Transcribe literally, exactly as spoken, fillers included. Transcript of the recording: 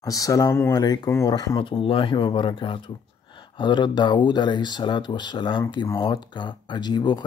अस्सलामु अलैकुम वरहमतुल्लाहि वबरकातुहू। हज़रत दाऊद अलैहिस्सलातु वस्सलाम की मौत का अजीब।